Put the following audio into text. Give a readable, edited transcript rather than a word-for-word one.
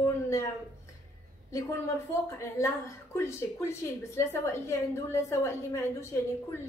يكون مرفوق على كل شيء، كل شيء يلبس، لا سواء اللي عنده لا سواء اللي ما عندوش، يعني كل.